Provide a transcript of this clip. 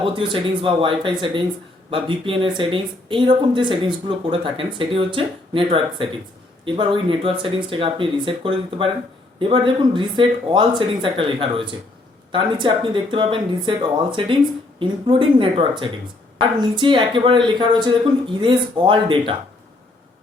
যাবতীয় সেটিংস বা wifi settings বা ভিপিএন এর সেটিংস, এইরকম যে সেটিংসগুলো করে থাকেন সেটি হচ্ছে নেটওয়ার্ক সেটিংস। এবার ওই নেটওয়ার্ক সেটিংসটাকে আপনি রিসেট করে দিতে পারেন। এবার দেখুন, reset all settings একটা লেখা রয়েছে, তার নিচে আপনি দেখতে পাবেন reset all settings including network settings। তার নিচে একেবারে লেখা রয়েছে দেখুন, erase all data.